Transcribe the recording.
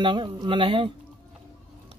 Mana he.